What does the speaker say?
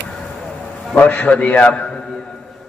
বর্ষদিয়া।